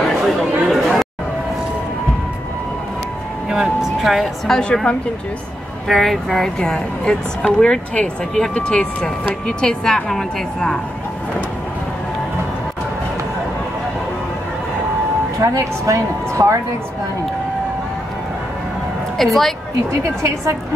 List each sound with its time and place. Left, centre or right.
0.0 s chatter: centre
3.4 s a sound: centre
4.0 s speech: centre
5.9 s speech: centre
15.4 s a woman's voice: right
19.1 s a woman's voice: centre
19.9 s a woman's voice: right